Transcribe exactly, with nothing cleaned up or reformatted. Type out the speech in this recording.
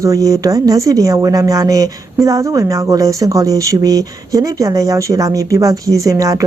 ဆိုရေးအတွက် နန်းစီဒီအမ်ဝန်ထမ်းများနဲ့ မိသားစုဝင်များကိုလည်း ဆင့်ခေါ်လျက်ရှိပြီး ယနေ့ပြန်လည်ရောက်ရှိလာမည့် ပြည်ပခရီးစဉ်များအတွက်။